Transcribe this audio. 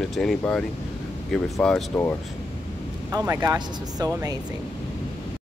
It to anybody. Give it 5 stars. Oh my gosh, this was so amazing.